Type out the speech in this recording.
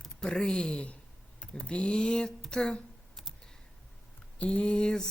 Привіт із.